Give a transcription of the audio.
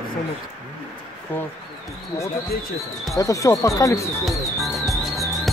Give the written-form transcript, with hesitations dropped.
Вот это все апокалипсис.